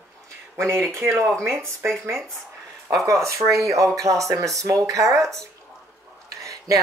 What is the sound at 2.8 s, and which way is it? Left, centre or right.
Speech, right.